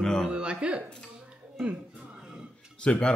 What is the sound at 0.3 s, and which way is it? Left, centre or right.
Speech, right.